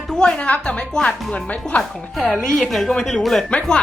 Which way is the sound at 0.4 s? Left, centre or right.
Left.